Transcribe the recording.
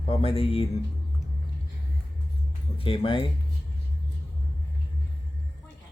พ่อไม่ได้ยิน โอเคไหม